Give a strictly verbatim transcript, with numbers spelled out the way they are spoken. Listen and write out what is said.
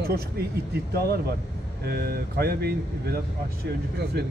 Çok iddialar var. Ee, Kaya Bey'in Vedat Aşçı'ya önce küfür.